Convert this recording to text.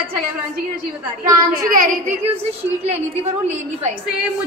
अच्छा गया। प्रांशी की रशी बता रही है। प्रांशी कह रही थी कि उसे शीट लेनी थी पर वो ले नहीं पाई। सेम।